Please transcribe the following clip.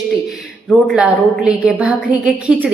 રોટલા, રોટલી કે ભાખરી કે ખીચડી.